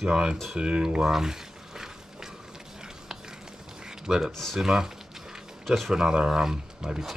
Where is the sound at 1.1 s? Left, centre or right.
Centre.